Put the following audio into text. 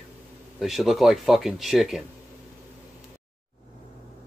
They should look like fucking chicken.